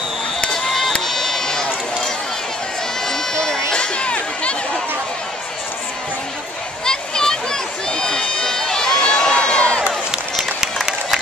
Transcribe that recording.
You feel the rain? Let's go, Berkeley!